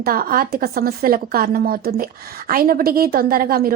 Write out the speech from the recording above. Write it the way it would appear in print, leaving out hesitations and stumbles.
ఆర్థిక సమస్యలకు కారణమవుతుంది. అయినప్పటికీ తొందరగా మీరు